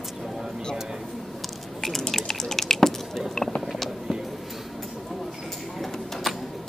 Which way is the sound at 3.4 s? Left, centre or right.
Centre.